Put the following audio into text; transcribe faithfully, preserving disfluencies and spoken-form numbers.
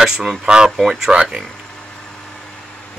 Maximum PowerPoint tracking.